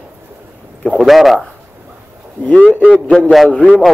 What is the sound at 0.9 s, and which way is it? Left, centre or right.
Speech, centre.